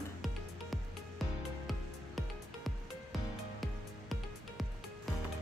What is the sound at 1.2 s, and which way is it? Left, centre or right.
Music, centre.